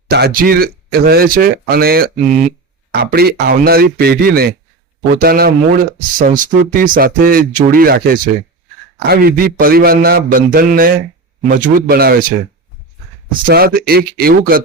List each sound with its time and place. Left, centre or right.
0.1 s speech: right
13.4 s speech: right